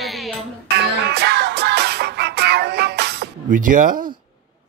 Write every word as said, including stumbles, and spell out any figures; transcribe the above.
Vijaya.